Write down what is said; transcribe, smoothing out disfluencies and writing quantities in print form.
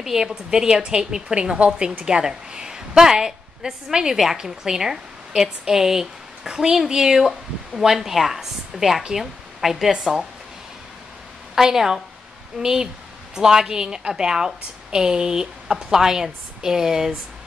Be able to videotape me putting the whole thing together. But this is my new vacuum cleaner. It's a CleanView One Pass vacuum by Bissell. I know, me vlogging about a appliance is